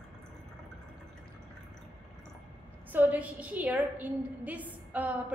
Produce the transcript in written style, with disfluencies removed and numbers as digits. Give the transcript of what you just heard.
So here in this